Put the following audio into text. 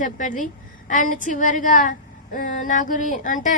చెప్పేది. అండ్ చివరిగా నా గురి అంటే.